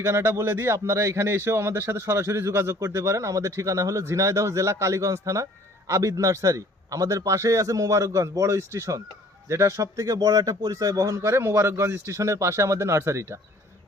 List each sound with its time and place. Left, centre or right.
0.0 s a man's voice: right